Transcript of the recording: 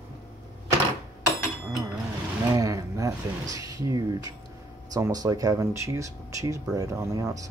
Alright, man, that thing is huge. It's almost like having cheese bread on the outside.